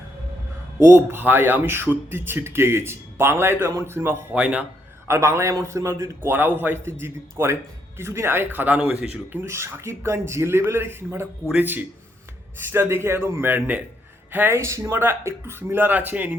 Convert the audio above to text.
ও ভাই, আমি সত্যি ছিটকে গেছি। বাংলায় তো এমন সিনেমা হয় না, আর বাংলায় এমন সিনেমা যদি করাও হয় সে জিদ করে। কিছুদিন আগে খাদানও এসেছিলো, কিন্তু শাকিব খান যে লেভেলের এই সিনেমাটা করেছে সেটা দেখে একদম ম্যাডনেস। হ্যাঁ, এই সিনেমাটা একটু সিমিলার আছে।